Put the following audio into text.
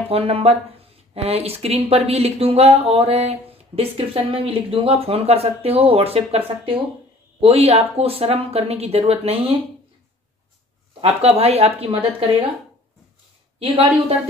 Phone number screen पर भी लिख दूंगा और डिस्क्रिप्शन में भी लिख दूंगा, फ़ोन कर सकते हो, व्हाट्सएप कर सकते हो, कोई आपको शर्म करने की ज़रूरत नहीं है, आपका भाई आपकी मदद करेगा। ये गाड़ी उतरती।